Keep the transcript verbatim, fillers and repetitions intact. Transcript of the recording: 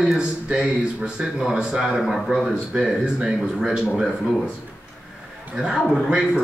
Earliest days were sitting on the side of my brother's bed. His name was Reginald F. Lewis. And I would wait for